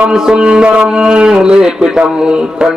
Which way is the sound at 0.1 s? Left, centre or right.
Centre.